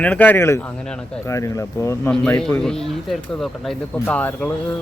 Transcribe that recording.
അങ്ങനെയാണ് കാര്യങ്ങൾ. അങ്ങനെയാണ് കാര്യം. കാര്യങ്ങൾ. അപ്പോൾ നന്നായി പോയി. ഈ തിരക്ക് നോക്കണ്ട. ഇതിപ്പോ കാറുകൾ.